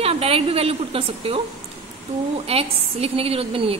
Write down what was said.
आप डायरेक्ट भी value put कर सकते हो, 2x लिखने की जरूरत भी नहीं है।